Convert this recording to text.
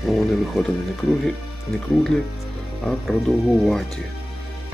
Ну, вони виходили не круглі, а продовгуваті.